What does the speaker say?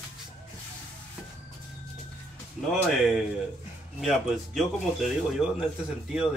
No, mira, pues yo como te digo, yo en este sentido.